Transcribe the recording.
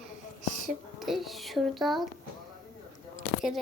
Şimdi şuradan.